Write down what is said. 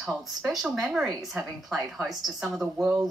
Holds special memories having played host to some of the world's